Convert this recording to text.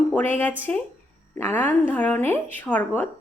পড়ে গেছে, নানান ধরনের শরবত।